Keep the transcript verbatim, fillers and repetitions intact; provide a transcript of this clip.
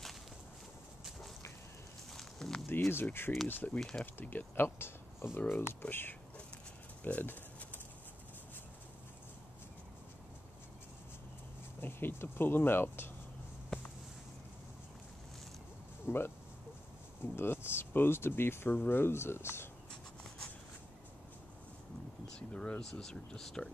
And these are trees that we have to get out of the rose bush bed. I hate to pull them out, but that's supposed to be for roses. You can see the roses are just starting.